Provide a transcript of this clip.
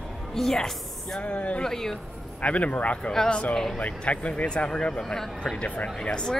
Yes. Yay. What about you? I've been to Morocco, so like technically it's Africa, but like pretty different, I guess.